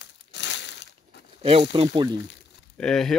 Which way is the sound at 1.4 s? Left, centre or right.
Right.